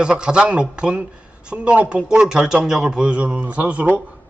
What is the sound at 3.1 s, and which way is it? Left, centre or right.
Speech, right.